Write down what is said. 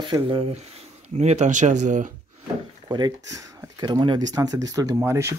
La fel, nu etanșează corect, adică rămâne o distanță destul de mare și